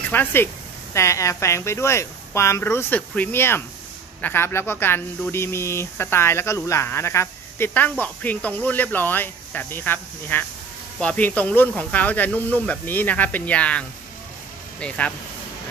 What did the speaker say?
คลาสสิกแต่แอบแฝงไปด้วยความรู้สึกพรีเมียม นะครับ แล้วก็การดูดีมีสไตล์แล้วก็หรูหรานะครับ ติดตั้งเบาะพิงตรงรุ่นเรียบร้อยแบบนี้ครับนี่ฮะ เบาะพิงตรงรุ่นของเขาจะนุ่มๆแบบนี้นะครับ เป็นยาง นี่ครับ